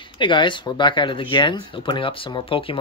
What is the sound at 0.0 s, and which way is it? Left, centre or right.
Speech, left.